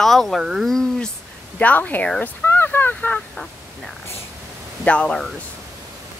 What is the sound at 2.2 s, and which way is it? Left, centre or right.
Fowl, left.